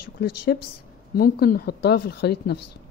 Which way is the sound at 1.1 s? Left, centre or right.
Left.